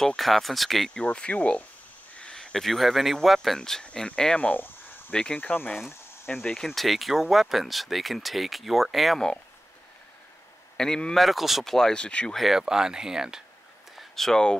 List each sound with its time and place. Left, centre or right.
0.0 s speech: centre
0.9 s speech: left
2.3 s speech: centre
3.4 s speech: centre
4.4 s speech: left
5.1 s speech: centre
5.4 s speech: left
6.2 s speech: centre
10.8 s speech: centre
11.1 s speech: centre
11.6 s speech: centre
12.4 s speech: centre
13.9 s a sound: centre